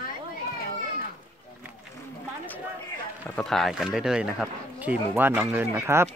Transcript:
แล้วก็ถ่ายกันเรื่อยๆนะครับ ที่หมู่บ้านหนองเงินนะครับ